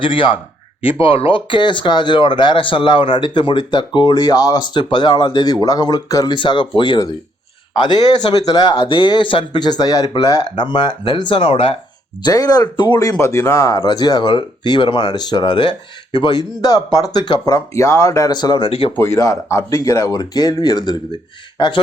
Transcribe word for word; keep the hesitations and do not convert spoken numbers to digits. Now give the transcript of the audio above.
ரஜினிகாந்த் இப்போ லோகேஷ் கனகராஜோட டைரக்ஷனில் அவர் நடித்து முடித்த கூலி ஆகஸ்ட் பதினாலாம் தேதி உலகம் முழுக்க ரிலீஸ் ஆக போகிறது. அதே சமயத்தில் அதே சன் பிக்சர்ஸ் தயாரிப்பில் நம்ம நெல்சனோட ஜெயிலர் டூலையும் பார்த்தீங்கன்னா ரஜினி அவர்கள் தீவிரமாக நடிச்சிட்டு வராரு. இப்போ இந்த படத்துக்கு அப்புறம் யார் டைரக்ஷனில் நடிக்க போகிறார் அப்படிங்கிற ஒரு கேள்வி எழுந்திருக்குது. ஆக்சுவலி.